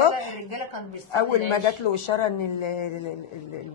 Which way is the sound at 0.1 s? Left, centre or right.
Left.